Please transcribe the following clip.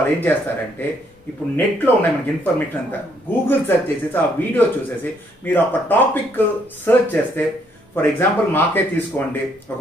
వాళ్ళు ఏం చేస్తారంటే ఇప్పుడు నెట్లో ఉన్నాయి మనకి ఇన్ఫర్మేషన్ అంతా, గూగుల్ సెర్చ్ చేసేసి ఆ వీడియో చూసేసి మీరు ఒక టాపిక్ సెర్చ్ చేస్తే, ఫర్ ఎగ్జాంపుల్ మాకే తీసుకోండి, ఒక